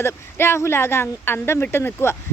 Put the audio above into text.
രാഹുൽ ആകെ അന്തം വിട്ട് നിൽക്കുക.